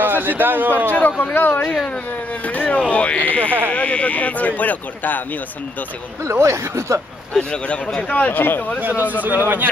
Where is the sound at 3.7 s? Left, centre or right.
Left.